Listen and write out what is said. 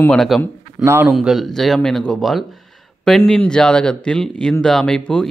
வணக்கம். நான் உங்கள் ஜெயம் வேணுகோபால். பெண்ணின் ஜாதகத்தில் இந்த அமைப்பு